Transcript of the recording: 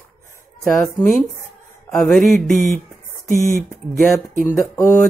Chasm means a very deep, steep gap in the earth.